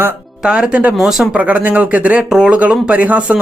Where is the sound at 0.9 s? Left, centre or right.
Centre.